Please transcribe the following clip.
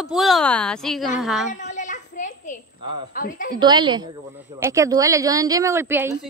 Pudo, va, así, ajá. Me duele la frente. Ahorita Duele. Es que duele, yo un día me golpeé ahí.